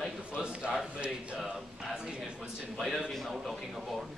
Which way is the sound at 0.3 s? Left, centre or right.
Centre.